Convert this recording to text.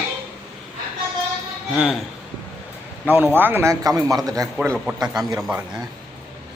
நான் ஒன்று வாங்கினேன், காமிக்க மறந்துட்டேன். கூடையில் போட்டேன், காமிக்கிறேன் பாருங்கள்.